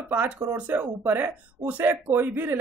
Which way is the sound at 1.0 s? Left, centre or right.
Right.